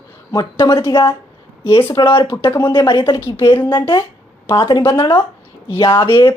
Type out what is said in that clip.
మొట్టమొదటిగా యేసు ప్రభువారు పుట్టకముందే మరియ తల్లికి ఈ పేరుందంటే పాత నిబంధనలో యావే.